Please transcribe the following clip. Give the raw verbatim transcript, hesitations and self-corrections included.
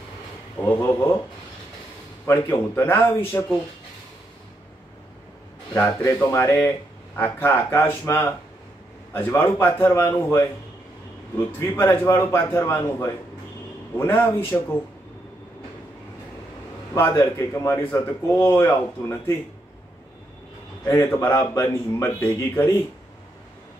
ઓહો હો, પણ કે હું તો ના આવી શકું, રાત્રે તો મારે આખા આકાશમાં અજવાળું પાથરવાનું હોય, પૃથ્વી પર અજવાળું પાથરવાનું હોય, હું ના આવી શકું. વાદળ કે કે મારી સાથે કોઈ આવતું નથી. એણે તો બરાબરની હિંમત ભેગી કરી.